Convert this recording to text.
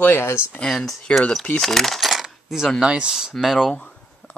Play as, and here are the pieces. These are nice metal.